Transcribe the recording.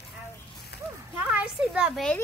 Can I see the baby?